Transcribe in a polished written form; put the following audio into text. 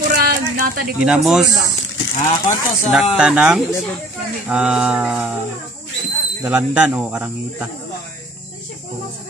Ginamos. Sinakta ng dalandan o arangita.